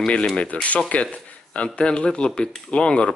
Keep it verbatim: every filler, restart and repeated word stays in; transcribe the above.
Millimeter socket, and then a little bit longer.